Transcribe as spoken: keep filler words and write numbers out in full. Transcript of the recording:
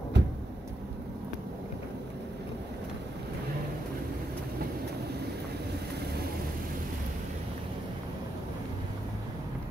(no speech)